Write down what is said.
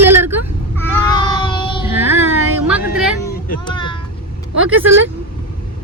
எல்லாருக்கும் ஹாய். உமா கொடுத்துரு. ஓகே சொல்லு.